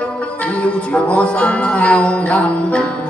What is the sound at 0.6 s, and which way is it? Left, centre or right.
Music, left.